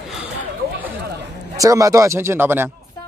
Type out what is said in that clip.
这个卖多少钱斤，老板娘？